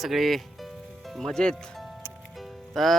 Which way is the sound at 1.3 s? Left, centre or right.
Centre.